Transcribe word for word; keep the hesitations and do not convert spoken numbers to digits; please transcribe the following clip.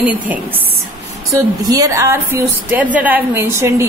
Many things. So here are few steps that I have mentioned.